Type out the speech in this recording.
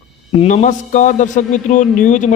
નમસ્કાર દર્શક મિત્રો, ન્યૂઝ.